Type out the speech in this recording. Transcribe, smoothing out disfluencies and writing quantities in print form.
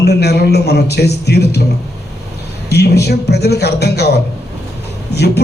2 నెలల్లో మనం చేసి తీరుతున్నాం. ఈ విషయం ప్రజలకు అర్థం కావాలి. ఎప్పుడు.